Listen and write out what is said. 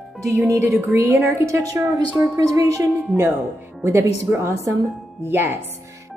Do you need a degree in architecture or historic preservation? No. Would that be super awesome? Yes.